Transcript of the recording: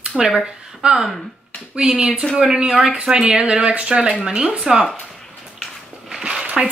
Whatever. We needed to go to New York, so I needed a little extra like money. So I